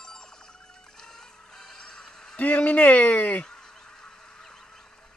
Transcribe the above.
Terminé.